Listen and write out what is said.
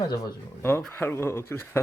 잡아줘. 어, 팔 뭐 억지로.